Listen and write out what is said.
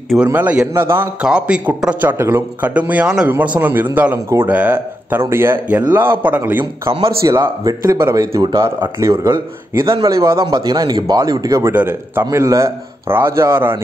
இவர் மேலே என்னதான் காப்பி குற்றச்சாட்டுகளும் கடுமையான விமர்சனம் இருந்தாலும் கூட தன்னுடைய எல்லா படங்களையும் கமர்ஷியலாக வெற்றி பெற வைத்து விட்டார் அட்லி அவர்கள். இதன் விளைவாக தான் பார்த்தீங்கன்னா இன்றைக்கி பாலிவுட்டுக்கே போயிட்டார். தமிழில் ராஜா ராணி.